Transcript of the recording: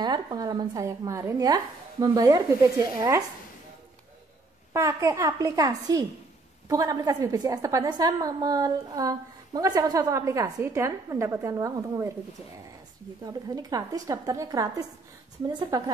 Pengalaman saya kemarin ya, membayar BPJS pakai aplikasi, bukan aplikasi BPJS, tepatnya saya mengerjakan suatu aplikasi dan mendapatkan uang untuk membayar BPJS. Gitu. Aplikasi ini gratis, daftarnya gratis, sebenarnya serba gratis.